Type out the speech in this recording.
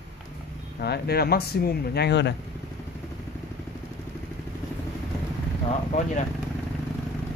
Đấy, đây là maximum nó nhanh hơn này. Đó, có như này.